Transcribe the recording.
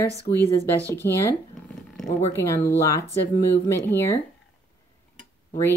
Squeeze as best you can. We're working on lots of movement here. Right.